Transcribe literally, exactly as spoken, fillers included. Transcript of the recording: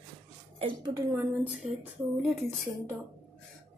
I'll put in one one slide, so little sink down.